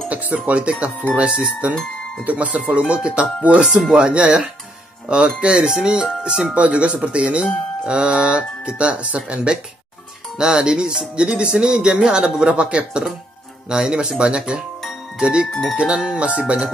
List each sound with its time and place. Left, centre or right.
0.1 s speech: right
3.9 s speech: right
6.5 s speech: right